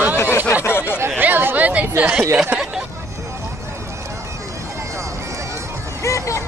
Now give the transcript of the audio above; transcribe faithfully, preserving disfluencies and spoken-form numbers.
Really? What did they say? Yeah, yeah.